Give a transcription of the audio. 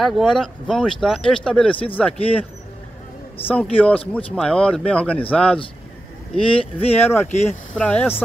Agora vão estar estabelecidos aqui. São quiosques muito maiores, bem organizados. E vieram aqui para essa